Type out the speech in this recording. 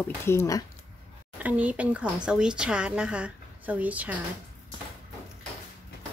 อีกทีนะ อันนี้เป็นของ Swiss Chard นะคะ Swiss Chard.